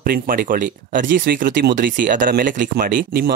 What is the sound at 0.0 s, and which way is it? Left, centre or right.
Speech, right.